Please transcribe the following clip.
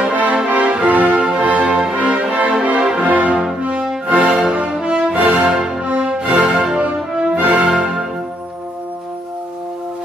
(no speech)